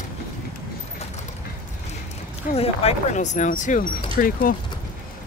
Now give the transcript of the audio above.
Oh, they have bike rentals now too. Pretty cool.